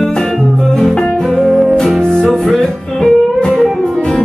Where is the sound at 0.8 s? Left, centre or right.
Centre.